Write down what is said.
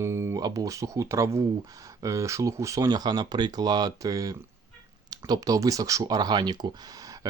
Або суху траву, шелуху соняха, наприклад, тобто висохшу органіку.